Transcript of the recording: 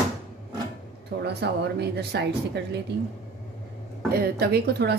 थोड़ा सा और मैं इधर साइड से कर लेती हूँ। तवे को थोड़ा।